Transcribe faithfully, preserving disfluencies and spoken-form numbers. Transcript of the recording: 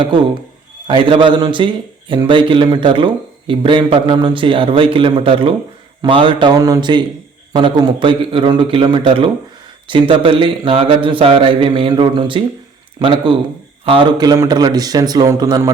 మనకు హైదరాబాద్ నుంచి ఎనభై కిలోమీటర్లు, ఇబ్రహీంపట్నం నుంచి అరవై కిలోమీటర్లు, మాల్ టౌన్ నుంచి మనకు ముప్పై రెండు కిలోమీటర్లు, Chintapalli Nagarjuna Sagar highway main road నుంచి మనకు ఆరు కిలోమీటర్ల డిస్టెన్స్లో ఉంటుందన్నమాట.